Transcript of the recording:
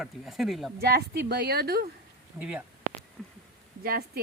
ಮಾಡ್ತೀವಿ, ಅದೇನಿಲ್ಲ. ಜಾಸ್ತಿ ಬೈಯೋದು? ದಿವ್ಯಾ. ಜಾಸ್ತಿ.